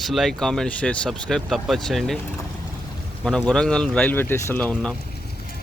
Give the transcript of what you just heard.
Like, comment, share, subscribe తప్ప చేయండి. మనం వరంగల్ రైల్వే స్టేషన్లో ఉన్నాం.